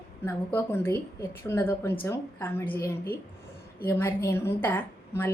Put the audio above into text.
నవ్వుకోకుండ్రి, ఎట్లున్నదో కొంచెం కామెంట్ చేయండి. ఇక మరి నేను ఉంటా మళ్ళీ.